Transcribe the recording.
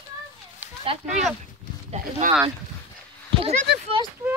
That's mine. That is mine. Is that the first one?